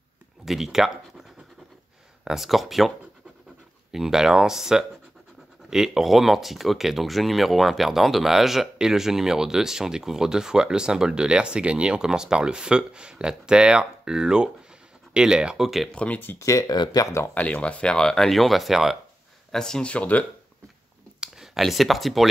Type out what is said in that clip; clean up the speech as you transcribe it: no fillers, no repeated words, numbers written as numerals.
Délicat, un scorpion, une balance et romantique. Ok, donc jeu numéro 1 perdant, dommage. Et le jeu numéro 2, si on découvre deux fois le symbole de l'air, c'est gagné. On commence par le feu, la terre, l'eau et l'air. Ok, premier ticket perdant. Allez, on va faire un lion, on va faire un signe sur deux. Allez, c'est parti pour les